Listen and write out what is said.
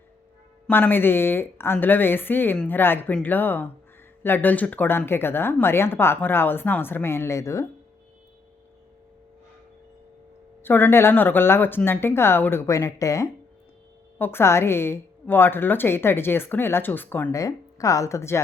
మనం ఇది అందులో వేసి రాగిపిండిలో లడ్డూలు చుట్టుకోవడానికే కదా, మరీ అంత పాకం రావాల్సిన అవసరం ఏం లేదు. చూడండి, ఎలా నురగల్లాగా వచ్చిందంటే ఇంకా ఉడికిపోయినట్టే. ఒకసారి వాటర్లో చేయి తడి చేసుకుని ఇలా చూసుకోండి, కాలుతుంది.